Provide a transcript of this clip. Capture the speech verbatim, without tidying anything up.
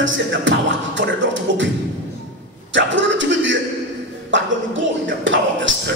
And the power for the door to open. But when you go in the power of the Spirit.